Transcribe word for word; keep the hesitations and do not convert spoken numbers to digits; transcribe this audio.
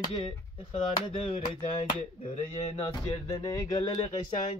خدا دوره جنگ دوره یه ناز کردن گلل قشنگ.